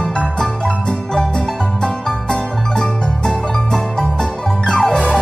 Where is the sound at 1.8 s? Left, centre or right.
Centre.